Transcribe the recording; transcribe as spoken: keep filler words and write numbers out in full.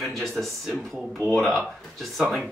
Even just a simple border, just something.